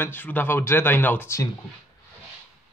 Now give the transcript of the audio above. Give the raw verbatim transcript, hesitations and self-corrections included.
Będziesz udawał Jedi na odcinku.